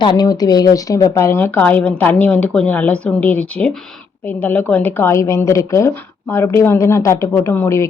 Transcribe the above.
தண்ணி ஊற்றி வேக வச்சுட்டு இப்போ பாருங்கள், காய் வந்து தண்ணி வந்து கொஞ்சம் நல்லா சுண்டிருச்சு. இப்போ இந்த அளவுக்கு வந்து காய் வெந்திருக்கு. மறுபடியும் வந்து நான் தட்டு போட்டு மூடி.